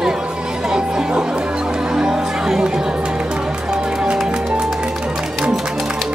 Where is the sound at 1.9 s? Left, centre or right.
Centre.